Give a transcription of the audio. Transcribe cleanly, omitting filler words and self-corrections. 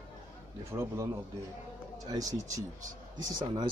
The problem of the IC chips. This is an